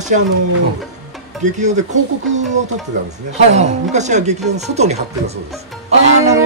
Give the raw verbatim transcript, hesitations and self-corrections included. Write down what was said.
昔あの、うん、劇場で広告を撮ってたんですね。はいはい、昔は劇場の外に貼ってたそうです。ああ、なるほど。